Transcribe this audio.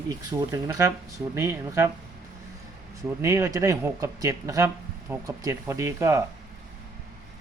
อีกสูตรหนึ่งนะครับ สูตรนี้เห็นไหมครับ สูตรนี้ก็จะได้ 6 กับ 7 นะครับ 6 กับ 7 พอดีก็